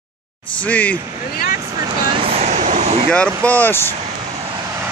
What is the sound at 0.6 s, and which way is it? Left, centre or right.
Speech, left.